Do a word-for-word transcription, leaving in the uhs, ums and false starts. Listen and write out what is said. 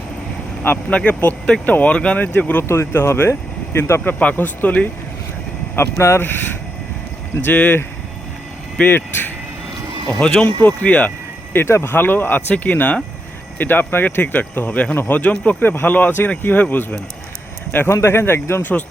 আপনাকে প্রত্যেকটা অর্গানের যে গুরুত্ব দিতে হবে, কিন্তু আপনার পাকস্থলী, আপনার যে পেট হজম প্রক্রিয়া এটা ভালো আছে কি না, এটা আপনাকে ঠিক রাখতে হবে। এখন হজম প্রক্রিয়া ভালো আছে কি না কীভাবে বুঝবেন? এখন দেখেন যে একজন সুস্থ।